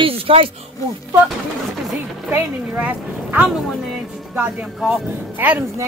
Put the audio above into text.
Jesus Christ. Well, fuck Jesus, because he abandoned your ass. I'm the one that answered the goddamn call. Adam's name.